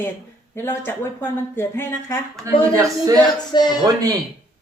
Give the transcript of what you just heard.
เดี๋ยวเราจะอวยพรวันเกิดให้นะคะ Bon anniversaire, René.